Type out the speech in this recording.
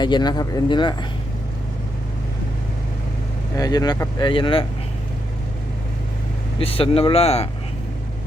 ร์เย็นแล้วครับเย็นแล้ว แอร์เย็นแล้วครับแอร์เย็นแล้ว นิสสันนาวาร่า